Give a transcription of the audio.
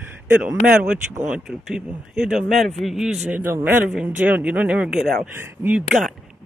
It don't matter what you're going through, people. It don't matter if you're using it. It don't matter if you're in jail and you don't ever get out. You got